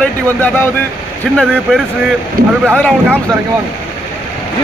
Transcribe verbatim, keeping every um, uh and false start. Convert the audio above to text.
Variety வந்து அதாவது சின்னது பெருசு அது அதை நான் உங்களுக்கு காமிச்சு தரேன். இங்க வாங்க.